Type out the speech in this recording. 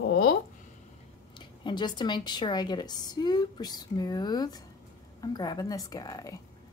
And just to make sure I get it super smooth, I'm grabbing this guy.